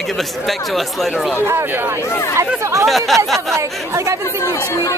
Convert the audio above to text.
Give us back to us later on. Oh, God. I think so all of you guys have like I've been seeing you tweeting.